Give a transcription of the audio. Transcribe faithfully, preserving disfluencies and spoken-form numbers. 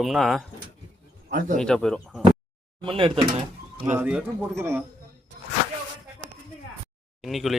நீட்டாக போயிடும். மண் எடுத்துருங்க. அது எடுத்து போட்டுக்கிறேங்க. இன்னைக்குள்ளே.